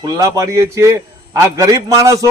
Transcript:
ખુલ્લા પાડીએ છીએ. આ ગરીબ માણસો.